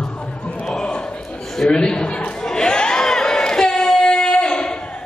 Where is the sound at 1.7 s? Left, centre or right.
Left.